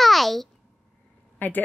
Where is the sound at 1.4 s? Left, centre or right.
Left.